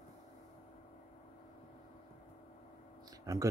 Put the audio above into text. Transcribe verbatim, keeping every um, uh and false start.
I'm going